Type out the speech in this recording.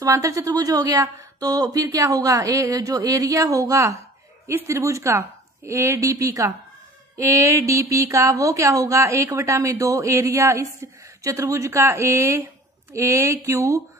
समांतर चतुर्भुज हो गया। तो फिर क्या होगा, जो एरिया होगा इस त्रिभुज का ADP का वो क्या होगा, 1/2 एरिया इस चतुर्भुज का AQ।